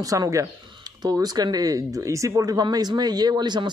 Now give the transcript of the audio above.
नुकसान हो गया। तो इसी पोल्ट्री फार्म में इसमें ये वाली समस्या।